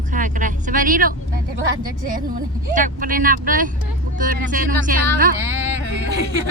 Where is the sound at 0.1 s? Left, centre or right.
Right.